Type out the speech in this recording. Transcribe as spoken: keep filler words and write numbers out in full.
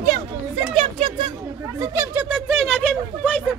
Suntem, suntem, cetă, suntem cetățeni, avem voie să